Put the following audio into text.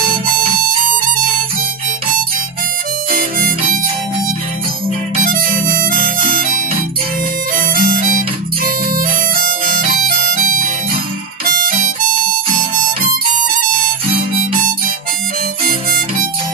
(no speech)